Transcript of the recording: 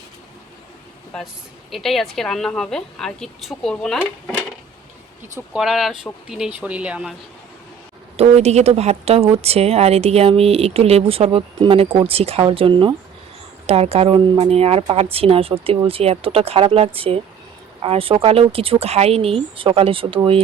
বাস এটাই আজকে রান্না হবে, আর কিচ্ছু করব না, কিছু করার আর শক্তি নেই শরীরে আমার। তো ওইদিকে তো ভাতটা হচ্ছে, আর এদিকে আমি একটু লেবু শরবত মানে করছি খাওয়ার জন্য। তার কারণ মানে আর পারছি না, সত্যি বলছি এতটা খারাপ লাগছে। আর সকালেও কিছু খাইনি, সকালে শুধু ওই।